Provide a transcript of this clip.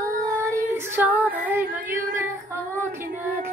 将来の夢大きな。